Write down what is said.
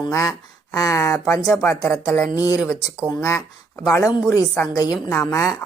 பஞ்சபாத்திரத்தில் நீர் வச்சுக்கோங்க. வலம்புரி சங்கையும் நாம்.